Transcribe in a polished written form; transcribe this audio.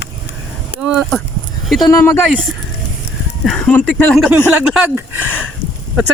So, ito na mga guys. Muntik na lang kami malaglag. At